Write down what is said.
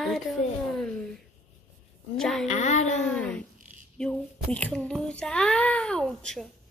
Adam. Not Adam. Yo, we could lose out.